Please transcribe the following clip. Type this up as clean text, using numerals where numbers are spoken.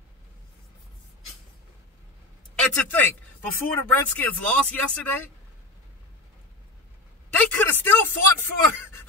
And to think, before the Redskins lost yesterday, they could have still fought for